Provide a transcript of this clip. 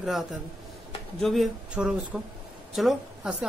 रहा था अभी। जो भी है छोड़ो उसको, चलो आज।